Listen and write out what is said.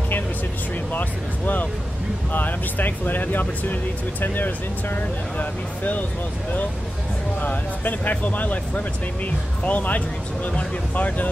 Cannabis industry in Boston as well. And I'm just thankful that I had the opportunity to attend there as an intern and meet Phil as well as Bill. It's been impactful in my life forever. It's made me follow my dreams and really want to be a part of.